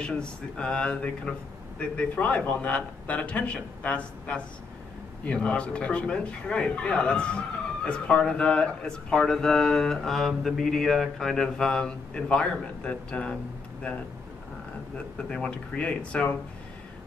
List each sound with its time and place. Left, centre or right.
0.0 s speech: centre
15.2 s speech: centre